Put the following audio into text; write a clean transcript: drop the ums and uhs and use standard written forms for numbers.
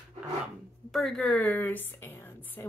Burgers and sandwiches.